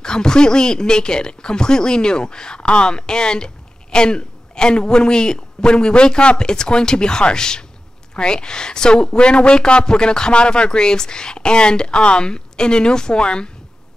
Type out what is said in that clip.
Completely naked, completely new. And when we wake up, it's going to be harsh, right? So we're going to wake up, we're going to come out of our graves, and in a new form.